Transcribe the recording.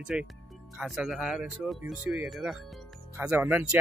चाहिँ खाजा खाएर यसो भ्यू स्यु हेरेर, खाजा भन्दा पनि चिया।